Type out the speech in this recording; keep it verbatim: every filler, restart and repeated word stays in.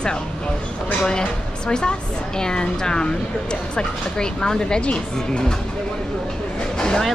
So we're going with soy sauce, and um, it's like a great mound of veggies. You know I